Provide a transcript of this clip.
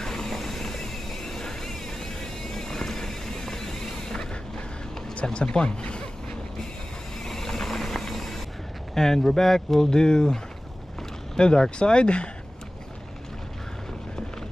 Let's have some fun. And we're back. We'll do the dark side.